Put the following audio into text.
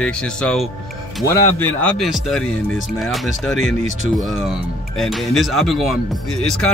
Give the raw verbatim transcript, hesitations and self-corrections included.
So what I've been, I've been studying this, man. I've been studying these two, um, and, and this, I've been going, it's kind